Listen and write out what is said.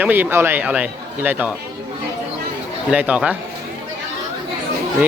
ยังไม่อิ่มเอาอะไรเอาอะไรกินอะไรต่อ กินอะไรต่อคะ?